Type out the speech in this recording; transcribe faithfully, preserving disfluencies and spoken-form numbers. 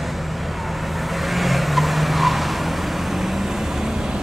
(no speech)